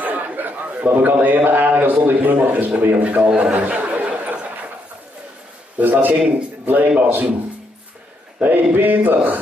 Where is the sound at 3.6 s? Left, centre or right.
Right.